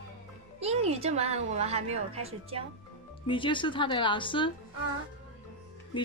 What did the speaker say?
英语这门我们还没有开始教。你就是他的老师？啊。你。